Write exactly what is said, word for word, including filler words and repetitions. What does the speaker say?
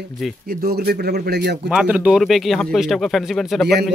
जी। ये दो रुपये पर रबड़ पड़ेगी आपको, मात्र दो रुपए की आपको इस टाइप का फैंसी फैंसी रबड़।